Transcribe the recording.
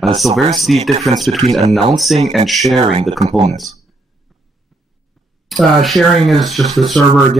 So where's the difference between announcing and sharing the components? Sharing is just the server.